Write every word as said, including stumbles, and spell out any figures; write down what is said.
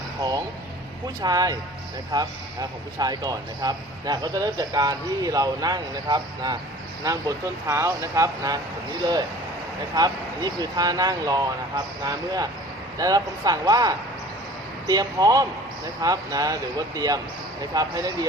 ของผู้ชายนะครับนะของผู้ชายก่อนนะครับนะก็จะเริ่มจากการที่เรานั่งนะครับนะนั่งบนส้นเท้านะครับนะแบบนี้เลยนะครับนี่คือท่านั่งรอนะครับนะเมื่อได้รับคำสั่งว่า เตรียมพร้อมนะครับนะหรือว่าเตรียมนะครับให้นักเรียน